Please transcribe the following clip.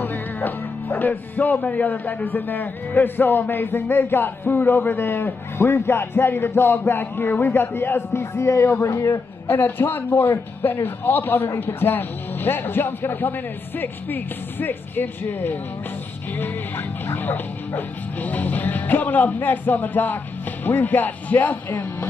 And there's so many other vendors in there. They're so amazing. They've got food over there. We've got Teddy the dog back here. We've got the SPCA over here, and a ton more vendors up underneath the tent. That jump's gonna come in at 6 feet 6 inches. Coming up next on the dock, we've got Jeff and